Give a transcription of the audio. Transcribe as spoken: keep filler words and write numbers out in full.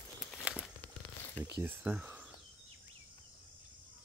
Aquí está.